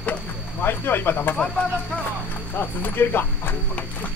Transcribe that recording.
相手は今騙された。さあ続けるか。